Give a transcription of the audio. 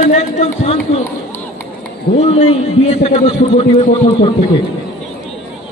একদম শান্ত, গোল নেই বিএস একাদশ ফুটবল টিমের প্রথম শট থেকে।